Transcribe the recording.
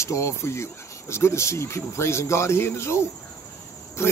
Store for you. It's good to see people praising God here in the zoo.